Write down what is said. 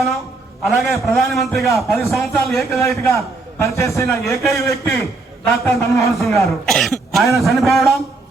అలాగే ప్రధానమంత్రిగా 10 సంవత్సరాలు ఏకధాటిగా పనిచేసిన ఏకైక వ్యక్తి డాక్టర్ మన్మోహన్ సింగ్ గారు. ఆయన చనిపోవడం.